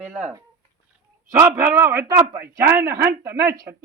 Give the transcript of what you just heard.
સો ફેરવા હોય તો પૈસા ને હન તને.